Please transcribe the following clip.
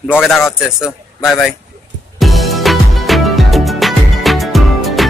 ব্লগে দেখা হচ্ছে। So bye bye.